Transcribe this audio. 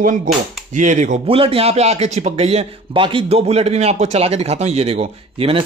1 गो। ये देखो बुलेट यहाँ पे आके चिपक गई है। बाकी दो बुलेट भी मैं आपको चला के दिखाता हूँ। ये देखो, ये मैंने।